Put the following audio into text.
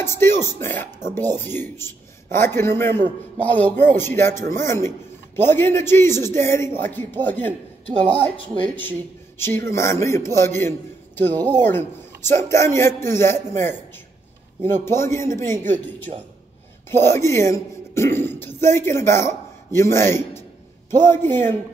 Still snap or blow a fuse. I can remember my little girl, she'd have to remind me, plug into Jesus, Daddy, like you plug in to a light switch. She'd remind me to plug in to the Lord. And sometimes you have to do that in a marriage. You know, plug into being good to each other. Plug in to thinking about your mate. Plug in.